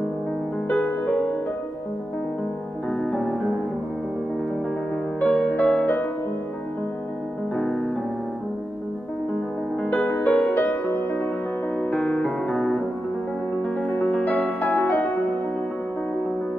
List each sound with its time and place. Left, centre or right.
0.7 s music: centre
2.9 s music: centre
5.2 s music: centre
7.5 s music: centre
9.8 s music: centre
12.4 s music: centre
14.2 s music: left